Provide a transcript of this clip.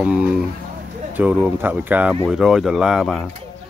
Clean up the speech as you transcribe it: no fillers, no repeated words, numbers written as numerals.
ចូលរួមថវិកា100ដុល្លារបាទ។